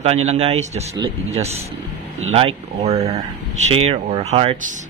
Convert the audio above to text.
Nyo lang guys, just like or share or hearts.